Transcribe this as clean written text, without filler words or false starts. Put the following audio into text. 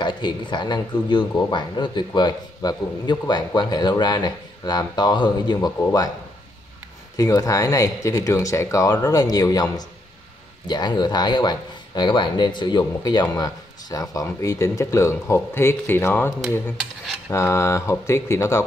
Cải thiện cái khả năng cương dương của bạn rất là tuyệt vời và cũng giúp các bạn quan hệ lâu ra này, làm to hơn cái dương vật của bạn. Thì ngựa Thái này trên thị trường sẽ có rất là nhiều dòng giả ngựa Thái các bạn. Các bạn nên sử dụng một cái dòng mà sản phẩm uy tín chất lượng. Hộp thiết thì nó như hộp thiết thì nó cao.